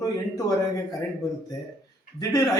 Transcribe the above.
8:30ಗೆ current ಬರುತ್ತೆ. ದಿಢೀರ್.